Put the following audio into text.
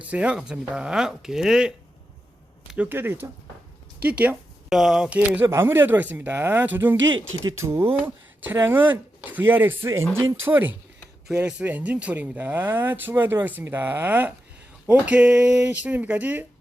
주세요. 감사합니다. 오케이. 이거 껴야 되겠죠? 낄게요. 자, 오케이. 그래서 마무리하도록 하겠습니다. 조종기 GT2 차량은 VRX 엔진 투어링, VRX 엔진 투어링입니다. 추가하도록 하겠습니다. 오케이. 시청자님까지.